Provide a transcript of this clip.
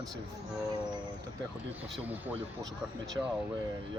ТТ ходив по всьому полю в пошуках м'яча, але